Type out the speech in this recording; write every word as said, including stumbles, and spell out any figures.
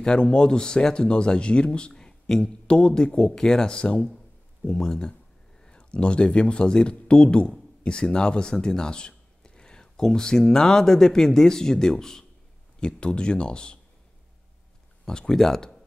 O modo certo de nós agirmos em toda e qualquer ação humana. Nós devemos fazer tudo, ensinava Santo Inácio, como se nada dependesse de Deus e tudo de nós. Mas cuidado!